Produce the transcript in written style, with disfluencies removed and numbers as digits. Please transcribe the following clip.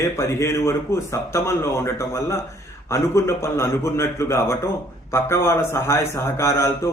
15 వరకు సప్తమంలో ఉండటం వల్ల అనుకున్న పనులు అనుకున్నట్లుగా అవటం, పక్క వాళ్ళ సహాయ సహకారాలతో.